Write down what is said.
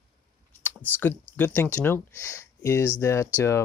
It's good thing to note is that